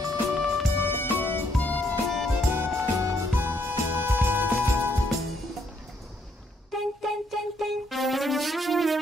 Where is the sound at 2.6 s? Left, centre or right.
Right.